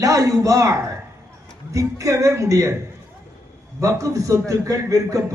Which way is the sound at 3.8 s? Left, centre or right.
Right.